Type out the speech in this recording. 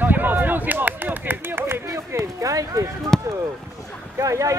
Nog een keer, Mats, niet opgeven, niet opgeven, niet opgeven. Kijk eens, goed zo. Kijk, jij.